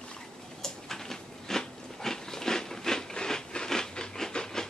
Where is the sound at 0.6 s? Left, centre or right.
Centre.